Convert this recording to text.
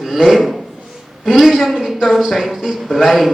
Lame. Religion without science is blind.